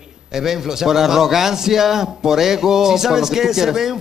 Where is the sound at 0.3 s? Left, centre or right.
Centre.